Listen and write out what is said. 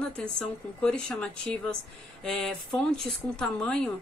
Atenção, com cores chamativas, fontes com tamanho.